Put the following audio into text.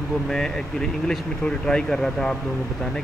को मैं actually English में थोड़ी ट्राई कर रहा था आप लोगों को बताने।